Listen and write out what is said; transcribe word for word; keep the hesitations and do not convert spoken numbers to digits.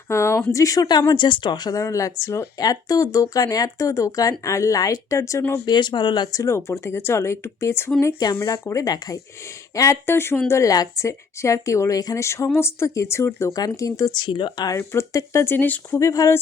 দৃশ্যটা আমার জাস্ট অসাধারণ লাগছিলো। এত দোকান, এত দোকান, আর লাইটটার জন্য বেশ ভালো লাগছিলো ওপর থেকে। চলো একটু পেছনে ক্যামেরা করে দেখাই, এত সুন্দর লাগছে সে আর কি বলবো। এখানে সমস্ত কিছুর দোকান কিন্তু ছিল, আর প্রত্যেকটা জিনিস খুবই ভালো।